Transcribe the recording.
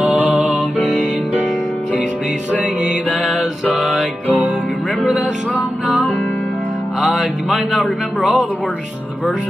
Longing keeps me singing as I go. You remember that song now? You might not remember all the words to the verses.